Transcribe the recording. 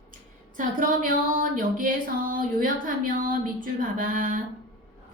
자, 그러면 여기에서 요약하면 밑줄 봐봐.